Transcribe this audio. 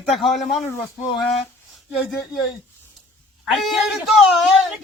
তা খাওয়ালে মানুষ বাঁচবো? হ্যাঁ, এই যে এই আর এই তো।